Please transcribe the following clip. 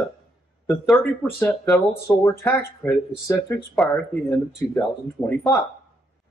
The 30% federal solar tax credit is set to expire at the end of 2025.